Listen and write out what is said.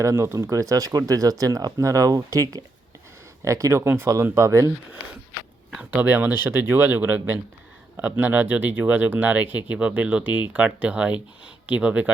যারা নতুন করে চাষ করতে যাচ্ছেন আপনারাও ঠিক একই রকম ফলন পাবেন। তবে আমাদের সাথে যোগাযোগ রাখবেন। আপনারা যদি যোগাযোগ না রেখে কীভাবে লতি কাটতে হয়, কীভাবে।